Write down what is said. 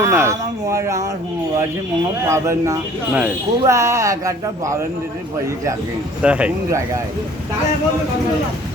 নাই। আমার মোবাইল, আমার মোবাইল মনে হয় পাবেন না। নাই। খুব এক একটা পাবেন যদি পয়সা থাকে। তাই? কোন জায়গায়?